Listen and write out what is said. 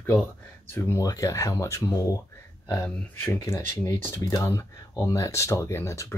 Got so we can work out how much more shrinking actually needs to be done on that to start getting that to.